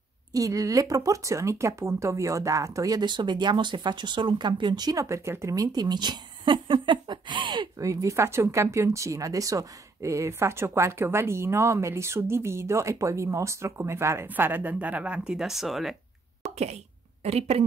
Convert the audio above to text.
Le proporzioni che appunto vi ho dato. Io adesso vediamo se faccio solo un campioncino, perché altrimenti vi faccio un campioncino. Adesso faccio qualche ovalino, me li suddivido e poi vi mostro come fare ad andare avanti da sole. Ok, riprendiamo.